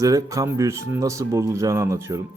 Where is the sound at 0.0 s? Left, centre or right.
Centre.